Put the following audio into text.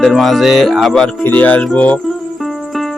মাঝে আবার ফিরে আসব।